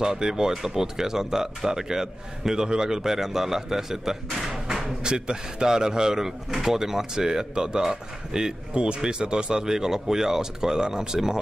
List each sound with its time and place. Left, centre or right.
0.0 s speech: centre
4.6 s a sound: centre
5.0 s speech: right